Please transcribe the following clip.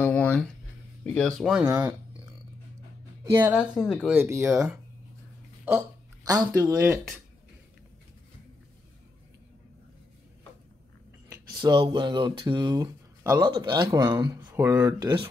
One, because why not? Yeah, that seems a good idea. Oh, I'll do it. So I'm gonna go to, I love the background for this.